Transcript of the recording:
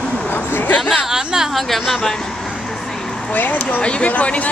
I'm not hungry. I'm not buying nothing. I'm just saying. Are you recording?